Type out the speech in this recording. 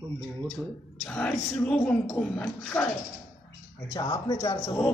बहुत हुए। 400 लोगों को मत खाए। अच्छा, आपने 400।